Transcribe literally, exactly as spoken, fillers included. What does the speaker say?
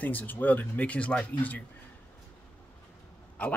Things as well to make his life easier. I like.